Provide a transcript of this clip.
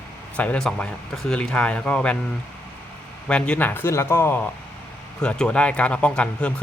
ใส่ไว้เลย2ใบฮะก็คือ retire แล้วก็ van ยืนหนาขึ้นแล้วก็ เผื่อจั่วได้การ์ดมาป้องกันเพิ่มขึ้น.